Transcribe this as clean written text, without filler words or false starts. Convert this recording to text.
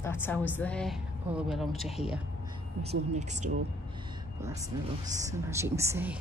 That's ours there, all the way along to here. There's one next door, but that's not us. And as you can see,